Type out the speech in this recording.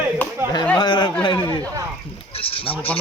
பயமா எனக்கு. நம்ம பண்ண.